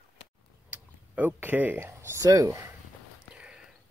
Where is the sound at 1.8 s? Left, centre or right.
Right.